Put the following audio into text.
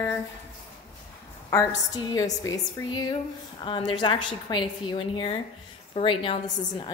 Art studio space for you. There's actually quite a few in here, but right now this is an